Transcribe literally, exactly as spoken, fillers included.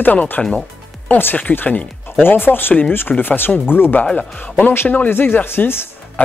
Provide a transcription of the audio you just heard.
C'est un entraînement en circuit training. On renforce les muscles de façon globale en enchaînant les exercices.